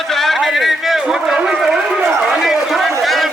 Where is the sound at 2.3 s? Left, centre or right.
Centre.